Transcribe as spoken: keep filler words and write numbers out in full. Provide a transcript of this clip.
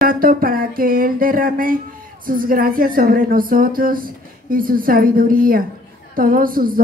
Santo para que Él derrame sus gracias sobre nosotros y su sabiduría, todos sus dones.